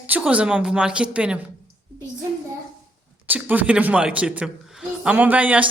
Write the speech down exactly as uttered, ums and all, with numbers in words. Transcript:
Çık o zaman, bu market benim. Bizim de. Çık, bu benim marketim. Ama ben yaşlı.